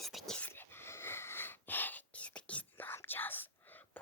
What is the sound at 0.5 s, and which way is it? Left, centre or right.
Whispering, left.